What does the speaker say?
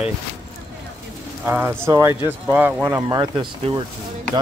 So I just bought one of Martha Stewart's.